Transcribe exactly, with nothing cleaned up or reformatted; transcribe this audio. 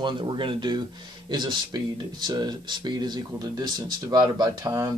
One that we're going to do is a speed. It's a speed is equal to distance divided by time.